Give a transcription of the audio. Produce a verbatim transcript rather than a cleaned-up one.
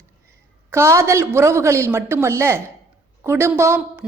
காதல் உறவுகளில் மட்டுமல்ல, குடும்பம்.